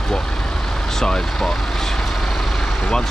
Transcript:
What size box. But once